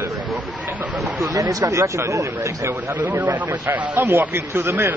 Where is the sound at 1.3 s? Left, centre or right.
Right.